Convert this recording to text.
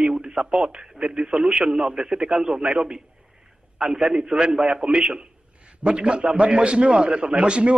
Would support the dissolution of the City Council of Nairobi, and then it's run by a commission. But Mheshimiwa.